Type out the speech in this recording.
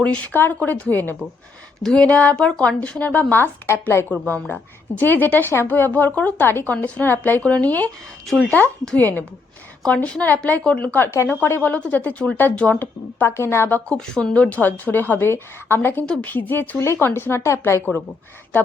পরিষ্কার করে ধুয়ে নেব। ধুয়ে নেওয়ার পর কন্ডিশনার বা মাস্ক অ্যাপ্লাই করব আমরা। যে যেটা শ্যাম্পু ব্যবহার করো তারই কন্ডিশনার অ্যাপ্লাই করে নিয়ে চুলটা ধুয়ে নেব। কন্ডিশনার অ্যাপ্লাই কেন করে বলো তো? যাতে চুলটা জট পাকে না বা খুব সুন্দর ঝরঝরে হবে। আমরা কিন্তু ভিজে চুলেই কন্ডিশনারটা অ্যাপ্লাই করব। তা।